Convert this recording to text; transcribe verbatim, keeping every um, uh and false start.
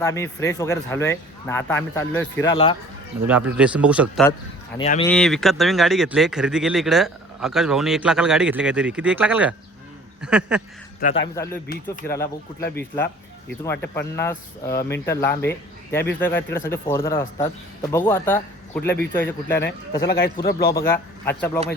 आम्ही फ्रेश वगैरे झालो आहे ना, आता आम्ही चाललो आहे फिरायला. तुम्ही आपली ड्रेसिंग बघू शकतात. आणि आम्ही विकत नवीन गाडी घेतली, खरेदी केली इकडं. आकाश भाऊने एक लाखाला गाडी घेतली काहीतरी. किती, एक लाखाला का? तर आता आम्ही चाललो आहे बीचवर फिरायला. बघू कुठल्या बीचला. इथून वाटते पन्नास अं, मिनटं लांब आहे त्या बीचला. काय तिकडे सगळे फॉरेनर असतात. तर बघू आता कुठल्या बीचवर यायचे, कुठल्या नाही. तसं काय पूर्ण ब्लॉग बघा आजच्या ब्लॉगमध्ये.